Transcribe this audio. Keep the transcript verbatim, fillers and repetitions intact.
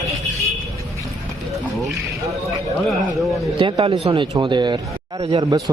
તેતાલીસો ને છોતેર, ચાર હજાર બસો.